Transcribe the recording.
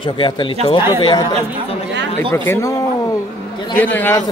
Que ya están listos vos, porque ya están. ¿Y por qué no vienen a darse?